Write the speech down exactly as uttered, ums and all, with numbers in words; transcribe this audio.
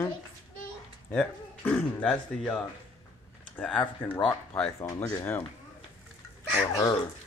Yeah, that's the, uh, the African rock python. Look at him. Or her.